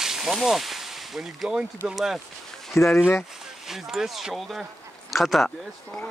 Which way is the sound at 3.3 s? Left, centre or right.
Centre.